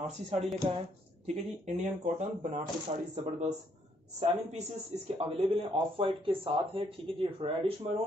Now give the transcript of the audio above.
बनारसी साड़ी लेकर आए, ठीक है जी। इंडियन कॉटन बनारसी साड़ी ज़बरदस्त, 7 पीसेस इसके अवेलेबल हैं, ऑफ वाइट के साथ है, ठीक है जी। Reddish maroon.